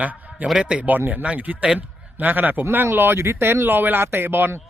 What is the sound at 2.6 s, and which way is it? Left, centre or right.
Speech, right.